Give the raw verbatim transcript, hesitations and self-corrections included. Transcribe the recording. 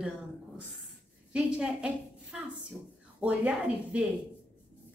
Brancos. Gente, é, é fácil olhar e ver.